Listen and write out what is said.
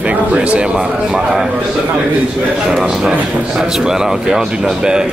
Fingerprints and my eye. I just playing. I don't care. I don't do nothing bad.